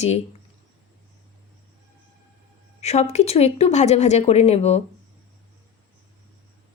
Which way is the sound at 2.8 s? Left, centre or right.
Centre.